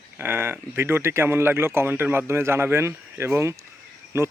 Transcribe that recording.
ভিডিওটি কেমন লাগলো কমেন্টের মাধ্যমে জানাবেন এবং।